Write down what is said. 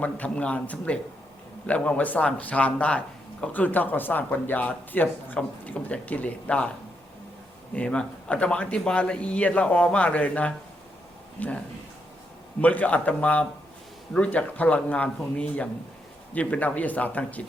มันทำงานสำเร็จ แล้วก็มาสร้างฌานได้ ก็คือเท่ากับสร้างปัญญาเทียบกับกำจัดกิเลสได้ นี่เห็นไหมอาตมาอธิบายละเอียดละออมากเลยนะ เหมือนกับอาตมา รู้จักพลังงานพวกนี้อย่าง ยิ่งเป็นนักวิทยาศาสตร์ทางจิต